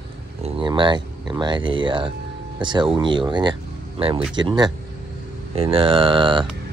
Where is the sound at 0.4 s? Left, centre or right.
Centre.